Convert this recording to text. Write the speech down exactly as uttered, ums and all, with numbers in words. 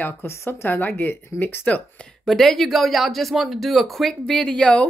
Because sometimes I get mixed up. But there you go, y'all. Just want to do a quick video.